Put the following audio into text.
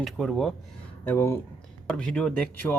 করব এবং ভিডিও দেখছো।